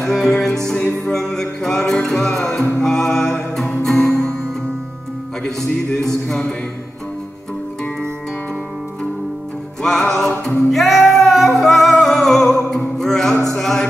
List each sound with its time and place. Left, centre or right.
0.1 s music: centre
0.7 s music: left
1.1 s music: centre
5.9 s music: centre
9.8 s music: centre